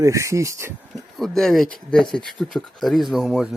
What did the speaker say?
6, ну, 9, 10 штучок різного можна.